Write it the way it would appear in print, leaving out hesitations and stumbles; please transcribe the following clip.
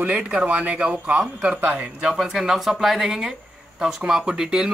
करवाने का वो काम करता है। जब अपन इसका नर्व सप्लाई देखेंगे तो उसको मैं आपको डिटेल में।